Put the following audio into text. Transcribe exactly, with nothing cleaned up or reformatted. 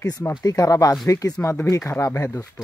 किस्मत ही खराब, आज भी किस्मत भी खराब है दोस्तों।